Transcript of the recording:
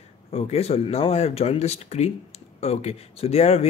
Okay, so now I have joined the screen. Okay, so there are